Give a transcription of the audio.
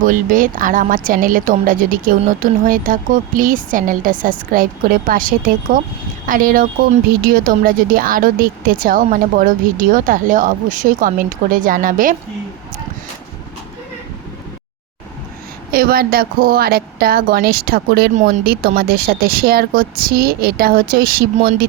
বলবে। আর আমার চ্যানেলে তোমরা যদি কেউ নতুন হয়ে থাকো, প্লিজ চ্যানেলটা সাবস্ক্রাইব করে পাশে থেকো। আর এরকম ভিডিও তোমরা যদি আরও দেখতে চাও, মানে বড় ভিডিও, তাহলে অবশ্যই কমেন্ট করে জানাবে। এবার দেখো আর একটা গণেশ ঠাকুরের মন্দির তোমাদের সাথে শেয়ার করছি। এটা হচ্ছে ওই শিব মন্দির।